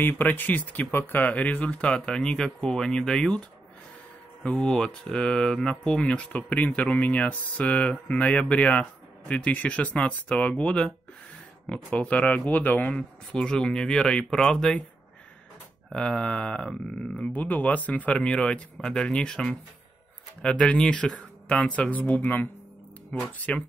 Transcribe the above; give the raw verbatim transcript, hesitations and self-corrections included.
И прочистки пока результата никакого не дают. Вот. Напомню, что принтер у меня с ноября две тысячи шестнадцатого года. Вот полтора года он служил мне верой и правдой. Буду вас информировать о дальнейшем, о дальнейших танцах с бубном. Вот, всем.